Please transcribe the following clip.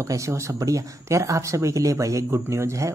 तो कैसे हो सब बढ़िया। तो यार आप सभी के लिए भाई एक गुड न्यूज़ है।